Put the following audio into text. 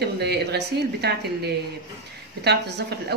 الغسيل بتاعه الزفر الأول.